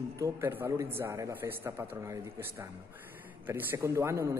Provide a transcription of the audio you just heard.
Per valorizzare la festa patronale di quest'anno. Per il secondo anno non